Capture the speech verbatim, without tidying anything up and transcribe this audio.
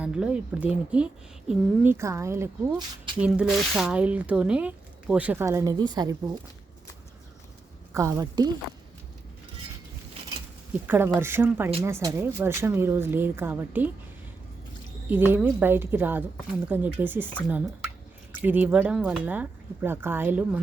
దాంట్లో ఇప్పుడు దీనికి ఇన్ని కాయలకు ఇందులో సాయిల్తోనే పోషకాలు అనేది సరిపోవు కాబట్టి ఇక్కడ వర్షం పడినా సరే, వర్షం ఈరోజు లేదు కాబట్టి ఇదేమి బయటికి రాదు, అందుకని చెప్పేసి ఇస్తున్నాను. ఇది ఇవ్వడం వల్ల ఇప్పుడు ఆ కాయలు.